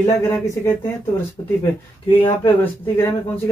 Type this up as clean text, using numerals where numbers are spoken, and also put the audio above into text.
नीला ग्रह किसे कहते हैं? तो बृहस्पति पे, क्योंकि यहाँ पे बृहस्पति ग्रह में कौन सी?